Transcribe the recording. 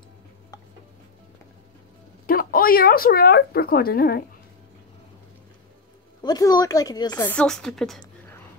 Oh, you're also recording, alright. What does it look like on the other side? So stupid.